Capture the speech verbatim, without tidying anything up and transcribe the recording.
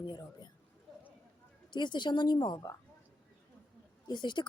Nie robię. Ty jesteś anonimowa. Jesteś tylko